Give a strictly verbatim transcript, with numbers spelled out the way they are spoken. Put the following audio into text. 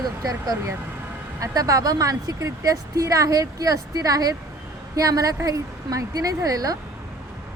उपचार करूयात. आता बाबा मानसिकरित्या स्थिर आहेत की अस्थिर आहेत हे आम्हाला काही माहिती नाही झालेलं.